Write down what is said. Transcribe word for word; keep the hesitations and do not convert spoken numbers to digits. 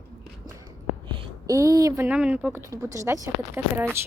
І вона мене поки тут буде ждати, всяке таке, короче.